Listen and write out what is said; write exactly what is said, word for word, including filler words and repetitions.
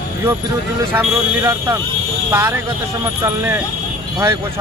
यो विरोध जुलुस हाम्रो निरन्तर बाह्र गतेसम्म चल्ने भएको छ।